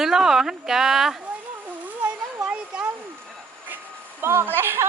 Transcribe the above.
หล่อหั้นกา รวยนะหูรวยนะไวจัง บอกแล้ว